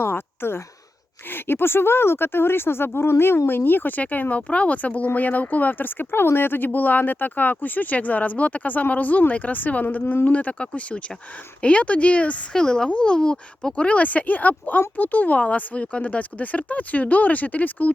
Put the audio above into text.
І Пошивайло категорично заборонив мені, хоча яке він мав право, це було моє наукове авторське право, але я тоді була не така кусюча, як зараз, була така сама розумна і красива, ну не така кусюча. І я тоді схилила голову, покорилася і ампутувала свою кандидатську дисертацію до Решетилівського.